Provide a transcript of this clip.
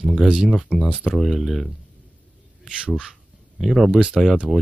Магазинов понастроили. Чушь. И рабы стоят в